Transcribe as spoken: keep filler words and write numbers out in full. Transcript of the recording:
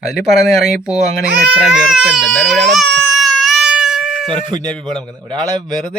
അതിൽ പറയുന്നത് ഇറങ്ങിപ്പോ അങ്ങനെ ഇങ്ങനെ എത്ര വെറുപ്പ് എന്ത് എന്തായാലും ഒരാളെ, സോറി, കുഞ്ഞാപ്പി പോലെ നമുക്ക് ഒരാളെ വെറുതെ.